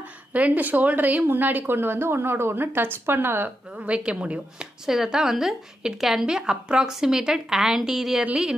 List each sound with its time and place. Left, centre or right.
0.3 s a woman's voice: right
3.7 s speech: right
4.8 s a woman's voice: centre